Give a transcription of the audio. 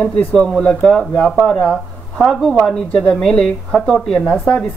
ನಿಯಂತ್ರಿಸುವ ಮೂಲಕ ವ್ಯಾಪಾರ ಹಾಗೂ ವಾಣಿಜ್ಯದ ಮೇಲೆ ಹತೋಟಿಯನ್ನು ಸಾಧಿಸಿದ.